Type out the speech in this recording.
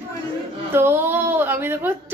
तो अभी देखो।